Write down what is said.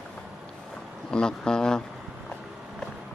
นะครับ